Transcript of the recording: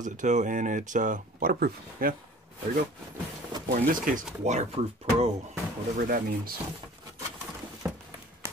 Toe, and it's waterproof. Yeah, there you go. Or in this case, waterproof pro, whatever that means.